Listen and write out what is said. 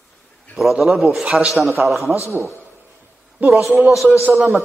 Birodarlar, bu farishtani tarixi emas bu. Bu Rasululloh sollallohu alayhi vasallamning.